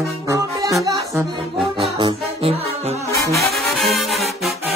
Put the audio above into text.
No me hagas ninguna señal.